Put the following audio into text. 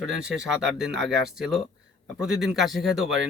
সে 7-8 দিন আগে আসছিল, প্রতিদিন কাশি খাইতেও পারেনি।